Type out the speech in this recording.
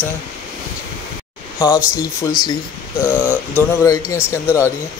Half sleeve, full sleeve दोनों वैरायटियाँ इसके अंदर आ रही हैं।